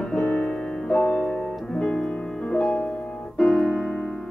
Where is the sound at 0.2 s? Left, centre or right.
Left.